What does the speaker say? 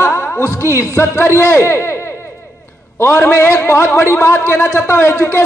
उसकी इज्जत करिए। और मैं एक बहुत बड़ी बात कहना चाहता हूं, एजुकेशन।